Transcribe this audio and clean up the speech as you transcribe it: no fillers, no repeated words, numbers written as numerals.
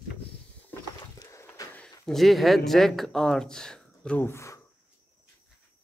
ये है Jack arch roof.